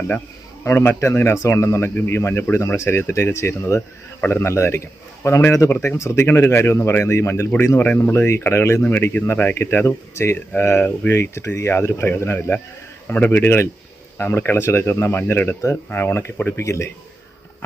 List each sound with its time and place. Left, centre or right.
0.6 s a man's voice: left